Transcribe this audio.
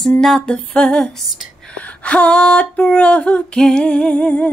Not the first heartbroken.